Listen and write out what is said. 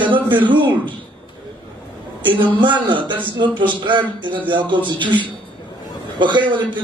Cannot be ruled in a manner that is not prescribed in our constitution. Wakenya.